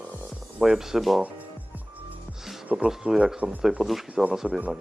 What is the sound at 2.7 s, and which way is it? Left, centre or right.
Speech, centre.